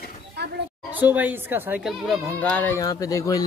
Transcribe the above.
सो भाई इसका साइकिल पूरा भंगार है, यहाँ पे देखो।